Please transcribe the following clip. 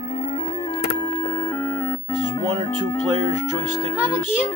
This is one or two players joystick use. Papa, can you